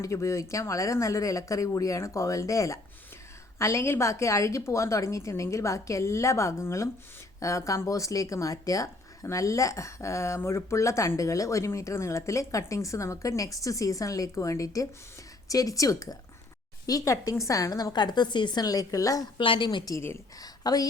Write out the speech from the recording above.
ഉപയോഗിക്കാം. വളരെ നല്ലൊരു ഇലക്കറി കൂടിയാണ് കോവലിന്റെ ഇല. അല്ലെങ്കിൽ ബാക്കി അഴുകി പോകാൻ തുടങ്ങിയിട്ടുണ്ടെങ്കിൽ ബാക്കി എല്ലാ ഭാഗങ്ങളും കമ്പോസ്റ്റിലേക്ക് മാറ്റുക. നല്ല മുഴുപ്പുള്ള തണ്ടുകൾ 1 മീറ്റർ നീളത്തിൽ കട്ടിങ്സ് നമുക്ക് നെക്സ്റ്റ് സീസണിലേക്ക് വേണ്ടിയിട്ട് ചെരിച്ച് വെക്കുക. ഈ കട്ടിങ്സാണ് നമുക്ക് അടുത്ത സീസണിലേക്കുള്ള പ്ലാന്റിങ് മെറ്റീരിയൽ. അപ്പോൾ ഈ